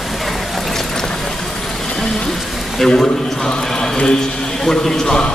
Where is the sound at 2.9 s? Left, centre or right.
Centre.